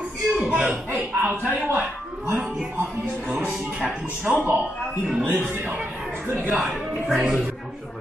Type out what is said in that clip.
Hey, I'll tell you what. Why don't you puppies go see Captain Snowball? He lives to help you. Good guy. Crazy.